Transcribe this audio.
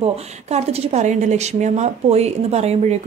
കാർത്തിച്ചേച്ചി പറയണ്ട ലക്ഷ്മി അമ്മ പോയി എന്ന് പറയുമ്പോഴേക്കും.